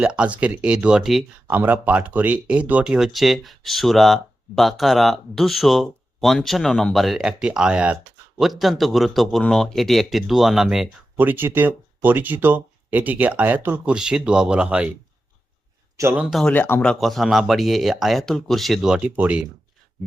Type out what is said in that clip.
আজকের এই দোয়াটি আমরা পাঠ করি। এই দোয়াটি হচ্ছে সূরা বাকারা 255 নম্বরের একটি আয়াত, অত্যন্ত গুরুত্বপূর্ণ। এটি একটি দোয়া নামে পরিচিত। এটিকে আয়াতুল কুরসি দোয়া বলা হয়। চলুন তাহলে আমরা কথা না বাড়িয়ে এই আয়াতুল কুরসি দোয়াটি পড়ি।